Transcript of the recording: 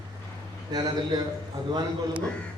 ഞാനതിൽ അഭിമാനം കൊള്ളുന്നു.